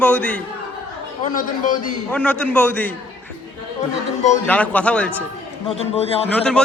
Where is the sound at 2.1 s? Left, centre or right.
Centre.